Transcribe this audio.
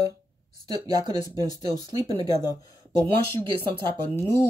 Still, y'all could have been still sleeping together. But once you get some type of news.